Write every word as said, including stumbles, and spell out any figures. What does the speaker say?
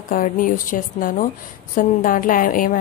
కర్డ్ని use చేస్తున్నాను. So నేను దాంట్లో ఏం.